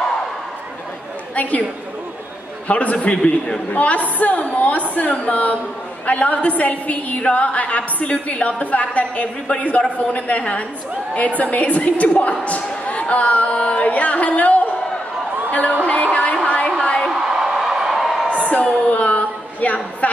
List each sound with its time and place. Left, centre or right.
1.3 s a woman's voice: left
2.7 s a woman's voice: left
3.2 s a man's voice: centre
3.7 s a woman's voice: left
15.8 s a woman's voice: left
16.8 s a sound: centre
17.1 s a sound: centre
18.6 s a man's voice: centre
18.9 s a sound: left